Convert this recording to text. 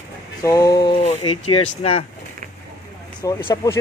So 8 years na. So isa po.